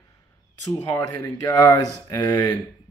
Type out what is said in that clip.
Two hard-hitting guys, and